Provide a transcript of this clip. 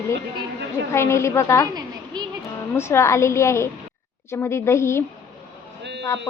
हे फायनली बघा, मुसळ आलेली आहे. त्याच्यामध्ये दही, पापड.